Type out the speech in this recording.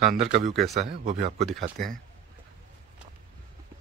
अंदर का व्यू कैसा है वो भी आपको दिखाते हैं।